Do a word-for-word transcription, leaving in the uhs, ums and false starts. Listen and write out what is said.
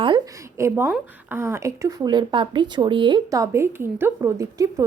এবং একটু ফুলের পাপড়ি ছড়িয়ে তবেই কিন্তু প্রদীপটি।